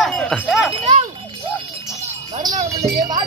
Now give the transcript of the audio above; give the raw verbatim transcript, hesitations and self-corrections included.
மருமக பிள்ளைக்கு.